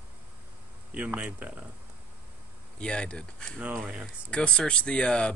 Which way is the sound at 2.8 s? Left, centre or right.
Left.